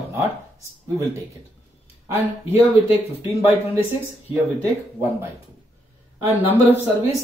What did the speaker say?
Not, we will take it. And here we take 15 by 26, here we take 1 by 2. And number of service.